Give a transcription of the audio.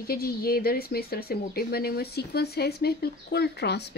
ठीक है जी। ये इधर इसमें इस तरह से मोटिव बने हुए, सीक्वेंस है इसमें, बिल्कुल ट्रांसपेरेंट।